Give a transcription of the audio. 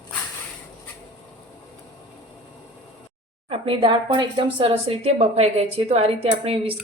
આપણી દાળ પણ એકદમ સરસ રીતે બફાઈ ગઈ છે. તો આ રીતે આપણે.